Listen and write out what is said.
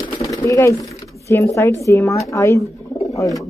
ठीक है guys, same side same eyes और।